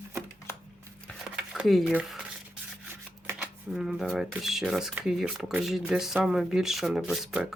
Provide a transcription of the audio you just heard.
Київ. Ну, давайте ще раз Київ. Покажіть, де саме більша небезпека.